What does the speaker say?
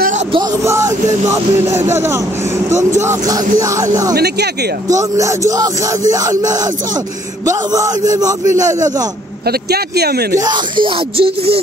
भगवान भी माफी नहीं देगा। तुम जो कर दिया है ना, मैंने क्या किया? तुमने जो कर दिया मेरे साथ, भगवान भी माफी नहीं देगा। तो क्या किया मैंने? क्या किया? जिंदगी।